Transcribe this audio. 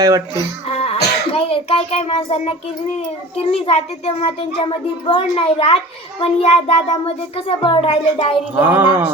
काय वाटते? काय काय काय माणसांना किरणी किरणी जाते तेव्हा त्यांच्यामध्ये बळ नाही राहत, पण या दादामध्ये कसं बळ राहिले डायरी लिहायला.